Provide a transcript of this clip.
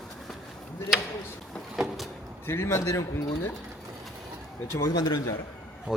오늘의 드릴 만드는 공구는 맨 처음 어디서 만들었는지 알아?